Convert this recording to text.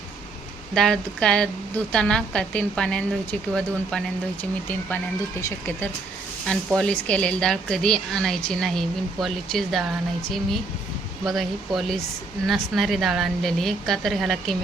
डाळ काय धुताना का तीन पाण्याने धुवायची किंवा दोन पाण्याने धुवायची. मी तीन पाण्याने धुते शक्यतर. आणि पॉलिश केलेली डाळ कधी आणायची नाही, बिन पॉलिशचीच डाळ आणायची. मी बघा, ही पॉलिश नसणारी डाळ आणलेली आहे, का तर ह्याला.